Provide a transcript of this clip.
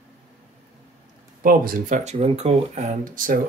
Bob is in fact your uncle, and so